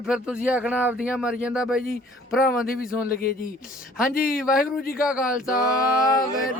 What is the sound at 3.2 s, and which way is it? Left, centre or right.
Speech, left.